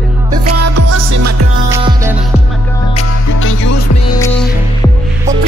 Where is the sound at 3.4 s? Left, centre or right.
Left.